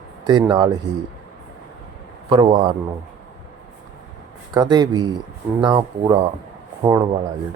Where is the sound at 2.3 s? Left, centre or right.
Centre.